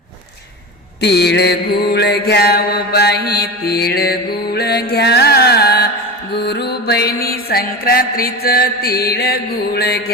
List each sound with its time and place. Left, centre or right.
1.0 s mantra: left